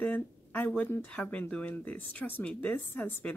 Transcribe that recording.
I wouldn't have been doing this. Trust me, this has been